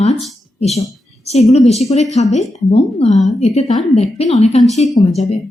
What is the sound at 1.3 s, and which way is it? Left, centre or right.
A woman's voice, left.